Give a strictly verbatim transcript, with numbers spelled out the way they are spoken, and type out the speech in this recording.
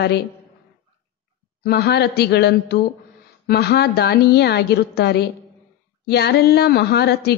ಮಹಾರಥಿಗಳಂತೂ ಮಹಾದಾನಿಯೇ ಆಗಿರುತ್ತಾರೆ. ಯಾರೆಲ್ಲ ಮಹಾರಥಿ.